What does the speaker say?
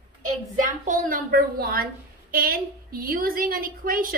Example number 1 in using an equation.